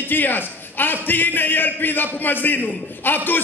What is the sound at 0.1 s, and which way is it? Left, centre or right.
A man's voice, left.